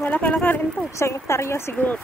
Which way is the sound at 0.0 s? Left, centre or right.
Left.